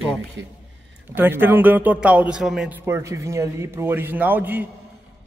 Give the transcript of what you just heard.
Top. Aqui. Então a gente teve um ganho total do escapamento esportivinho ali pro original de